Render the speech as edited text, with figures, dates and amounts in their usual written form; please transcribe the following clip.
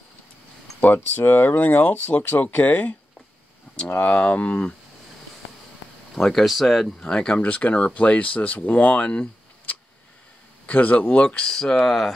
But everything else looks okay. Like I said, I think I'm just going to replace this one because it looks